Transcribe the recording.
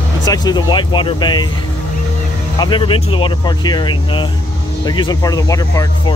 It's actually the Whitewater Bay. I've never been to the water park here, and they're using part of the water park for